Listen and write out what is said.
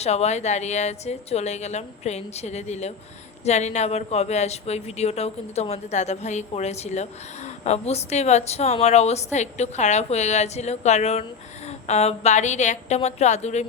সবাই দাঁড়িয়ে আছে। চলে গেলাম, ট্রেন ছেড়ে দিলেও জানি না আবার কবে আসবো। এই ভিডিওটাও কিন্তু তোমাদের দাদাভাই করেছিল। বুঝতেই পারছো আমার অবস্থা একটু খারাপ হয়ে গেছিলো, কারণ বাড়ির একটা মাত্র আদুরে।